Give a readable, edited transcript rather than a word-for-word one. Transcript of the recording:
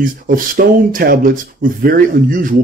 Of stone tablets with very unusual